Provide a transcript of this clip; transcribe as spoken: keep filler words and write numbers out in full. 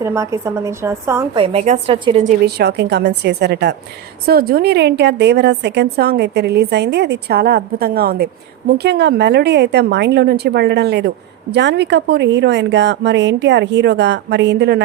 సినిమాకి సంబంధించిన సాంగ్ పై megastar Chiranjeevi shocking comments చేశారట. So junior NTR Devara second song అయితే రిలీజ్ అయింది. అది చాలా అద్భుతంగా ఉంది. ముఖ్యంగా మెలోడీ అయితే మైండ్లో నుంచి వెళ్ళడం లేదు. జాన్వీ కపూర్ హీరోయిన్గా, మరి ఎన్టీఆర్ హీరోగా, మరి ఇందులో.